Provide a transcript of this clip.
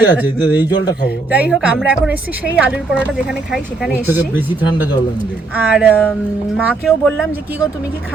আছে, এই জলটা খাবো। যাই হোক, আমরা এখন এসেছি সেই আলুর পরোটা যেখানে খাই সেখানে এসেছি। বেশি ঠান্ডা জল আমি দেবো। আর মাকেও বললাম যে কি গো তুমি কি